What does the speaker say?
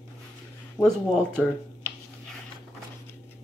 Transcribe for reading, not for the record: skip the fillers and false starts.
Was Walter.